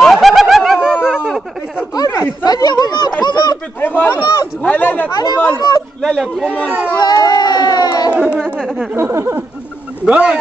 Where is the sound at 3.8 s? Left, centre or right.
Left.